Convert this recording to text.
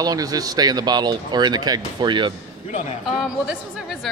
How long does this stay in the bottle or in the keg before you? You don't have to. Well, this was a reserve.